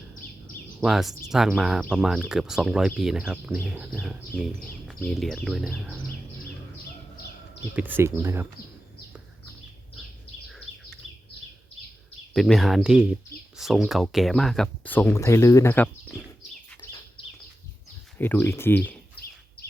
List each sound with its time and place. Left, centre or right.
0.8 s speech: centre
7.8 s speech: centre
12.3 s speech: centre
16.8 s bird: centre
18.2 s speech: centre
19.2 s bird: left